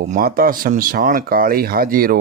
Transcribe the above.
माता शमशान काली हाजिर हो।